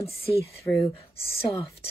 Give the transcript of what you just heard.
See-through, soft.